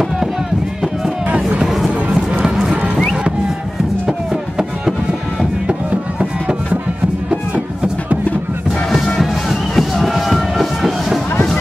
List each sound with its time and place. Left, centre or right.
1.3 s music: right
2.1 s music: centre
4.3 s music: centre
7.2 s music: centre
8.9 s music: centre